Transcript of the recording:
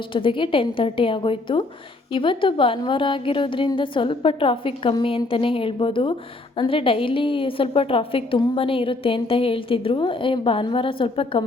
ಅಷ್ಟೊತ್ತಿಗೆ 10:30 ಆಗೋಯಿತು. ಇವತ್ತು ಭಾನುವಾರ ಆಗಿರೋದ್ರಿಂದ ಸ್ವಲ್ಪ ಟ್ರಾಫಿಕ್ ಕಮ್ಮಿ ಅಂತಲೇ ಹೇಳ್ಬೋದು. ಅಂದರೆ ಡೈಲಿ ಸ್ವಲ್ಪ ಟ್ರಾಫಿಕ್ ತುಂಬಾ ಇರುತ್ತೆ ಅಂತ ಹೇಳ್ತಿದ್ರು. ಭಾನುವಾರ ಸ್ವಲ್ಪ ಕಮ್ಮಿ.